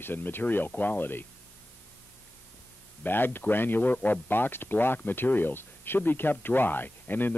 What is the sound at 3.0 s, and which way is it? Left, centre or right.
Speech, left.